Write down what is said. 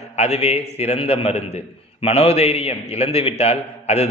அதுவே சிறந்த மருந்து. மனோதைரியம் இழந்துவிட்டால் அது.